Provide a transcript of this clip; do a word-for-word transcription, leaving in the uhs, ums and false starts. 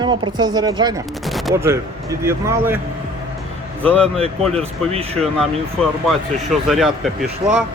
Процес заряджання. Отже, під'єднали. Зелений колір сповіщує нам інформацію, що зарядка пішла.